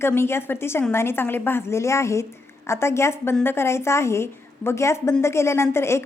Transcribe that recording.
कमी गॅसवरती शेंगदाणे चांगले भाजलेले आहेत. आता गॅस बंद करायचा आहे व गॅस बंद केल्यानंतर एक